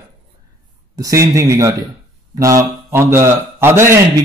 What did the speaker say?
The same thing we got here. Now on the other end, we